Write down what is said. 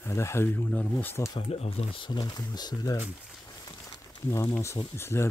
على حبيبنا المصطفى عليه أفضل الصلاة والسلام. اللهم انصر الإسلام.